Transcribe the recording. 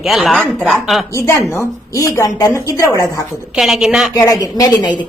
ಅಲ್ಲ? ನಂತರ ಇದನ್ನು, ಈ ಗಂಟನ್ನು ಇದ್ರ ಒಳಗೆ ಹಾಕುದು. ಕೆಳಗಿನ. ಕೆಳಗೆ ಮೇಲಿನ ಇದಕ್ಕೆ.